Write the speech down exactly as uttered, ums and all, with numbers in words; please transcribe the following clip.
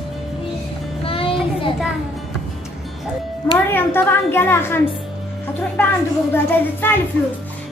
مريم طبعا جالها خمسة، هتروح بقى عند بغداد هتدفع لي فلوس.